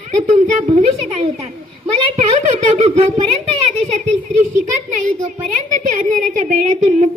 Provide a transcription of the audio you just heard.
तर तुमचा भविष्य काय होता? मला ठाऊक होतं की जोपर्यंत या देशातील स्त्री शिकत नाही, तोपर्यंत ती अज्ञानाच्या बेड्यातून मुक्त.